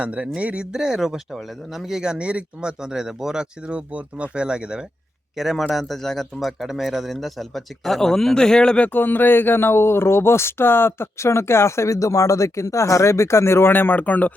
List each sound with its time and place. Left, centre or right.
0.0 s speech: right; by 2.0 s centre
2.0 s speech: centre
3.7 s speech: right
5.4 s speech: centre
8.9 s speech: left